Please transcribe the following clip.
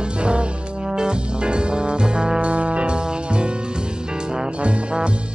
(no speech)